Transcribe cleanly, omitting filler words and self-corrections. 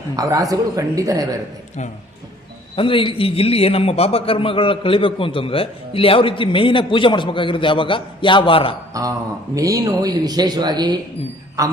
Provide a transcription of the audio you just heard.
ಅವರ ಆಸೆಗಳು ಖಂಡಿತ ನೆರವೇರುತ್ತೆ. ಅಂದ್ರೆ ಈಗ ಇಲ್ಲಿ ನಮ್ಮ ಪಾಪಕರ್ಮಗಳ ಕಳಿಬೇಕು ಅಂತಂದ್ರೆ ಇಲ್ಲಿ ಯಾವ ರೀತಿ ಮೇಯ್ನಾಗಿ ಪೂಜೆ ಮಾಡಿಸ್ಬೇಕಾಗಿರುತ್ತೆ, ಯಾವಾಗ, ಯಾವ ವಾರ? ಮೇಯ್ನು ಇಲ್ಲಿ ವಿಶೇಷವಾಗಿ.